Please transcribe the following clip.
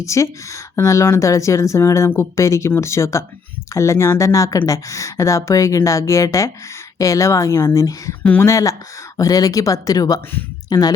നല്ലോണം തിളച്ച് വരുന്ന സമയം കൊണ്ട് നമുക്ക് ഉപ്പേരിക്ക് മുറിച്ച് വെക്കാം. അല്ല ഞാൻ തന്നെ ആക്കണ്ടേ. അത് അപ്പോഴേക്കുണ്ട് അഗിയേട്ടെ ഇല വാങ്ങി വന്നിന്. 3 ഇല, ഒരിലയ്ക്ക് 10 രൂപ. എന്നാലും.